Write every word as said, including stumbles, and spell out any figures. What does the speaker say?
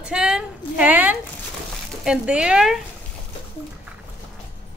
Hand and there.